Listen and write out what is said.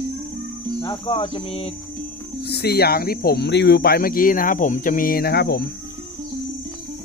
นะก็จะมี 4 อย่างที่ผมรีวิวไปเมื่อกี้นะครับผมจะมีนะครับผม